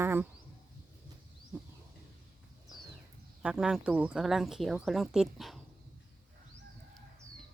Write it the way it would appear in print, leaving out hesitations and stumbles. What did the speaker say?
าม ผักนางตู่กำลังเขียวกำลังติด